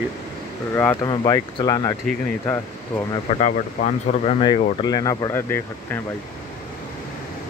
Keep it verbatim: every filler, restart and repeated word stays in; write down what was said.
रात में बाइक चलाना ठीक नहीं था, तो हमें फटाफट पाँच सौ रुपये में एक होटल लेना पड़ा। देख सकते हैं भाई।